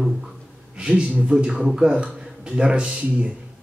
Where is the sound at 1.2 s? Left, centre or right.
Right.